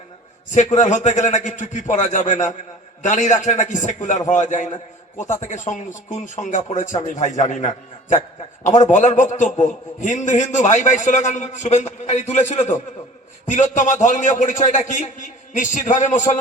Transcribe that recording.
Secular হতে গেলে নাকি টুপি পরা যাবে না, দাঁড়িয়ে রাখলে নাকি সেকুলার হওয়া যায় না। কোথা থেকে কোন সংজ্ঞা পড়েছে আমি ভাই জানি না। যাক, আমার বলার বক্তব্য, হিন্দু হিন্দু ভাই ভাই স্লোগান শুভেন্দু অধিকারী তুলেছিল তো। তিলোত্তমা ধর্মীয় পরিচয়টা কি? নিশ্চিতভাবে মুসলমান।